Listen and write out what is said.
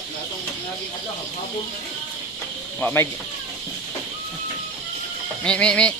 Wa may Mi mi mi.